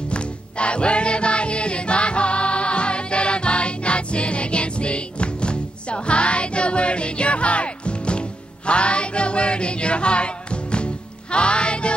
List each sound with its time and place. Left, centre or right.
0.1 s music: left